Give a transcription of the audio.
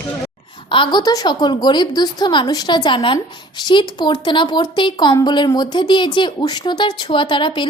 আগত সকল গরিব দুস্থ মানুষরা জানান, শীত পড়তে না পড়তেই কম্বলের মধ্যে দিয়ে যে উষ্ণতার ছোঁয়া তারা পেল।